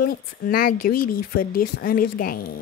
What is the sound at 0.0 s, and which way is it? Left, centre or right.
Speech, left.